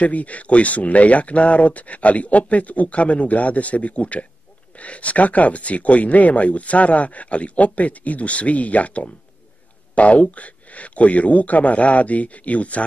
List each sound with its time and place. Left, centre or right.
0.0 s speech: left